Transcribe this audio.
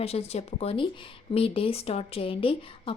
చెప్పుకొని మీ day start చేయండి.